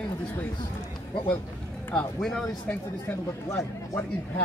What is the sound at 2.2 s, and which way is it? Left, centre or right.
Speech, centre.